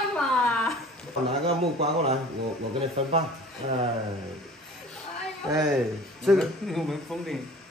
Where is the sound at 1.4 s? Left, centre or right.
Centre.